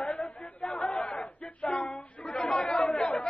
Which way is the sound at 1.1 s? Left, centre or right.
Left.